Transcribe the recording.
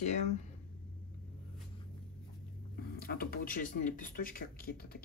А то получились не лепесточки, а какие-то такие.